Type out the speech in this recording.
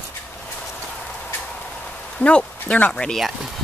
Nope, they're not ready yet.